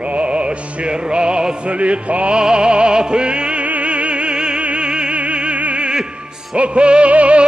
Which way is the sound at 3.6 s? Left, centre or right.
Right.